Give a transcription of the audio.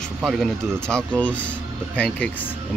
We're probably gonna do the tacos, the pancakes, and